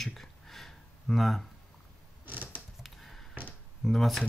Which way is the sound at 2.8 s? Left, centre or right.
Centre.